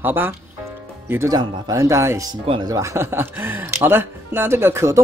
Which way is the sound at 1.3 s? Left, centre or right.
Right.